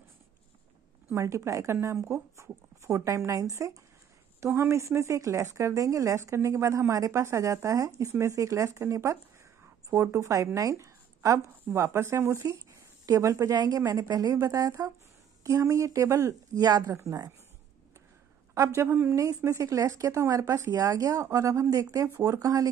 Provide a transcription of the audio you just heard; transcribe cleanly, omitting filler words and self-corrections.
Multiply करना है हमको 4 टाइम 9 से, तो हम इसमें से एक लेस कर देंगे। लेस करने के बाद हमारे पास आ जाता है, इसमें से एक लेस करने पर 4259। अब वापस से हम उसी टेबल पर जाएंगे। मैंने पहले भी बताया था कि हमें ये टेबल याद रखना है। अब जब हमने इसमें से एक लेस किया तो हमारे पास ये आ गया। और अब हम देखते हैं 4 कहाँ लिखा।